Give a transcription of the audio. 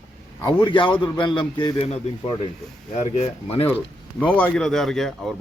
ಅವ್ರಿಗೆ ಯಾವುದ್ರ ಮೇಲೆ ನಂಬಿಕೆ ಇದೆ ಅನ್ನೋದು ಇಂಪಾರ್ಟೆಂಟು. ಯಾರಿಗೆ? ಮನೆಯವರು. ನೋವಾಗಿರೋದು ಯಾರಿಗೆ? ಅವ್ರ.